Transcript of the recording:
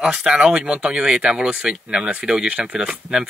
Aztán, ahogy mondtam, jövő héten valószínű, hogy nem lesz videó, úgyis nem